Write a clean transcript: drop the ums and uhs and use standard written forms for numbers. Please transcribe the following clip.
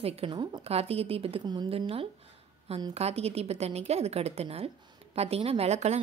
வைக்கணும். கார்த்திகை தீபத்துக்கு முந்தின நாள், அந்த கார்த்திகை தீபத்தன்னைக்கு அதுக்கு அடுத்த நாள் பார்த்தீங்கன்னா விளக்கெல்லாம்.